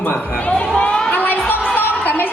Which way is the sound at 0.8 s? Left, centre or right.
Left.